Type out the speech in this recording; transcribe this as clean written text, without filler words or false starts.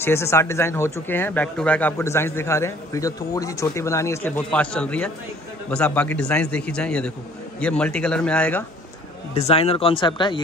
6 से 7 डिज़ाइन हो चुके हैं, back to back आपको डिज़ाइन दिखा रहे हैं। वीडियो थोड़ी सी छोटी बनानी है इसलिए बहुत फास्ट चल रही है, बस आप बाकी डिज़ाइन देखी जाएँ। ये देखो, ये मल्टी कलर में आएगा, डिज़ाइनर कॉन्सेप्ट है। ये।